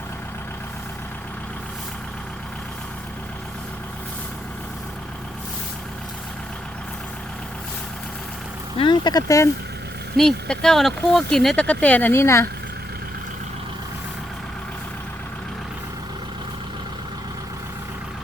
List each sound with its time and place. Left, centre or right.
8.8 s a sound: left
9.2 s speech: left
10.2 s speech: centre
11.6 s speech: centre
12.1 s speech: left